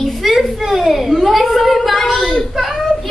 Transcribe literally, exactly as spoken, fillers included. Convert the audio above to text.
Fufu. Bunny.